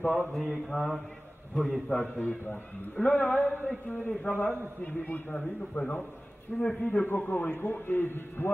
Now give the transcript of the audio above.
Pas, n'ayez crainte, soyez sages, soyez tranquilles. Le RL, écurie des Chavannes, Sylvie Boussainville nous présente une fille de Cocorico et Victoire.